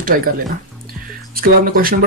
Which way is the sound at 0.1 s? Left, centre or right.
Right.